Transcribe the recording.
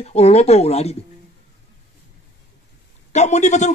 olo lobowola alibe. Kamundimvetsa.